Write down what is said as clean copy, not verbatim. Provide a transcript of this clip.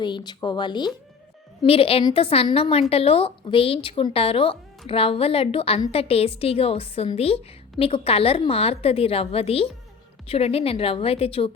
వేయించుకోవాలి. మీరు ఎంత సన్న మంటలో వేయించుకుంటారో రవ్వ లడ్డు అంత టేస్టీగా వస్తుంది. మీకు కలర్ మారుతుంది రవ్వది. చూడండి, నేను రవ్వ అయితే.